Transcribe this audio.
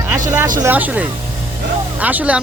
আসলে আসলে আসলে আসলে।